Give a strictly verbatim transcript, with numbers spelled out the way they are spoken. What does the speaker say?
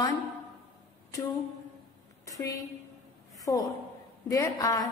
One, two, three, four. There are